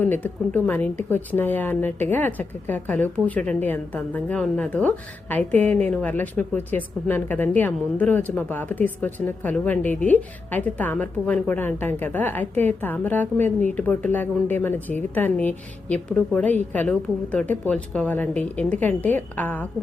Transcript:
నెతుక్కుంటూ మన ఇంటికి వచ్చినాయా అన్నట్టుగా చక్కగా కలువ పువ్వు చూడండి ఎంత అందంగా ఉన్నదో. అయితే నేను వరలక్ష్మి పూజ చేసుకుంటున్నాను కదండి, ఆ ముందు రోజు మా బాబు తీసుకొచ్చిన కలువ అండి ఇది. అయితే తామర పువ్వు అని కూడా అంటాం కదా. అయితే తామరాకు మీద నీటి బొట్టులాగా ఉండే మన జీవితాన్ని ఎప్పుడూ కూడా ఈ కలువ పువ్వుతోటే పోల్చుకోవాలండి. ఎందుకంటే ఆ ఆకు